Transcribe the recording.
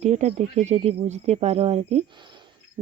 ভিডিওটা দেখে যদি বুঝতে পারো আর কি।